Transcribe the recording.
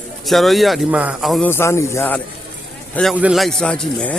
ဆရာတော်ကြီးကဒီမှာအောင်စွန်းစားနေကြတဲ့ဒါကြောင့်ဦးဇင်းလိုက်စားကြည့်မယ်။